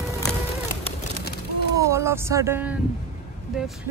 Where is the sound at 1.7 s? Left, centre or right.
Centre.